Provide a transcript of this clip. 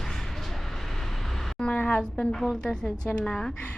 আমার হাজব্যান্ড বলতেছে যে না।